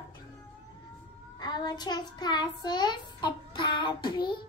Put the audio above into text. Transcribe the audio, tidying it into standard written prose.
Our trespasses, a puppy.